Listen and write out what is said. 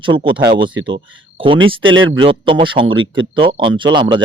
অঞ্চল কোথায় অবস্থিত? খনিজ তেলের বৃহত্তম সংরক্ষিত অঞ্চল আমরা।